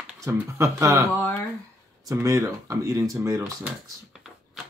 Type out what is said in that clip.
Jawar. Tomato. I'm eating tomato snacks.